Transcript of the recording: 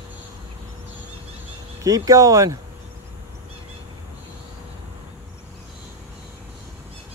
Keep going.